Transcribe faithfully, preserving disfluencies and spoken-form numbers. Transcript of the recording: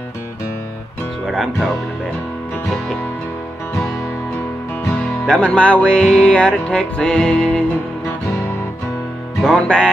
That's what I'm talking about. Thumbing my way out of Texas, going back.